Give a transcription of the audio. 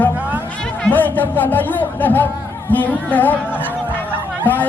ไม่จำกัดอายุนะครับ หญิงนะครับ ฝ่าย